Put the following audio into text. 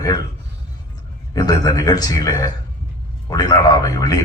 இன்று இந்த நிகழ்ச்சியிலே ஒளிநாடாவை வெளியிட்டு.